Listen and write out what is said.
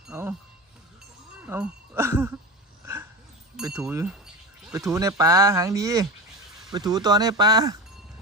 เอา เอา ไปถูอยู่ ไปถูในป่าหางดี ไปถูตัวในป่า